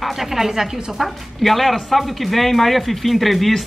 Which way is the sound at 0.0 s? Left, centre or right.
Centre.